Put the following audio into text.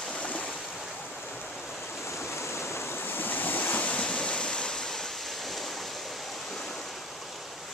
(no speech)